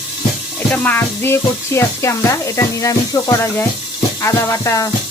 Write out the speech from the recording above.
এটা মাছ দিয়ে করছি আজকে আমরা, এটা নিরামিষও করা যায়। আদা বাটা,